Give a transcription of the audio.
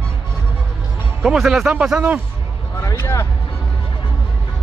¿Cómo se la están pasando? Maravilla.